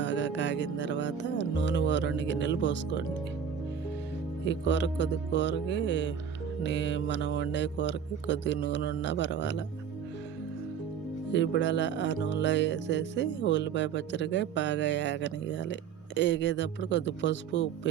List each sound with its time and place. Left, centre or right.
0.0 s music: left
4.4 s music: left
11.3 s music: left